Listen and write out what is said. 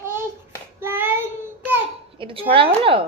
এটা ছড়া হলো?